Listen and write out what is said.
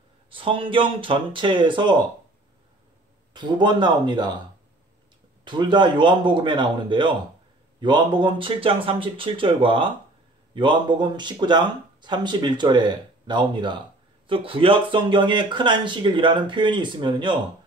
성경 전체에서 두 번 나옵니다. 둘 다 요한복음에 나오는데요. 요한복음 7장 37절과 요한복음 19장 31절에 나옵니다. 그래서 구약 성경에 큰 안식일이라는 표현이 있으면요,